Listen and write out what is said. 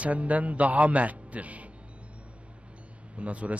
Senden daha merttir. Bundan sonra.